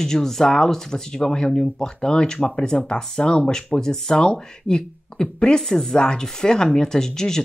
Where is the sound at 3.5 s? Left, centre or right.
Centre.